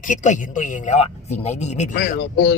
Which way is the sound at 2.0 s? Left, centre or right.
Left.